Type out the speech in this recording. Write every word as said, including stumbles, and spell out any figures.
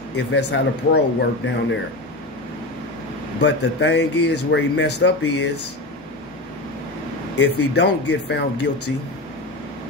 If that's how the parole worked down there. But the thing is, where he messed up is, if he don't get found guilty,